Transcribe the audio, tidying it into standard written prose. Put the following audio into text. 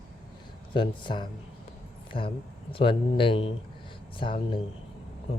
ส่วน3 3ส่วน1 3 1